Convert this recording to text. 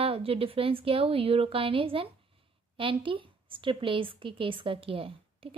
जो डिफरेंस किया है वो urokinase and anti स्ट्रिप्लेज के केस का किया है, ठीक है।